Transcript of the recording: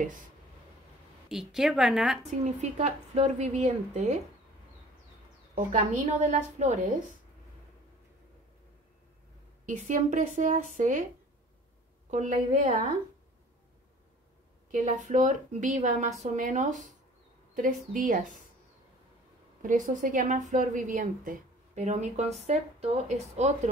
Ikebana significa flor viviente o camino de las flores, y siempre se hace con la idea que la flor viva más o menos 3 días. Por eso se llama flor viviente. Pero mi concepto es otro.